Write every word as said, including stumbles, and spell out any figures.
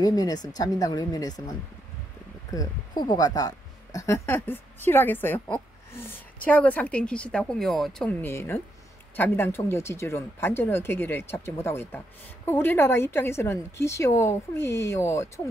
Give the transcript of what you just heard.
외면했으면, 자민당을 외면했으면 그 후보가 다 싫어하겠어요. 최악의 상태인 기시다 후미오 총리는 자민당 총재 지지율은 반전의 계기를 잡지 못하고 있다. 그 우리나라 입장에서는 기시오 후미오 총리.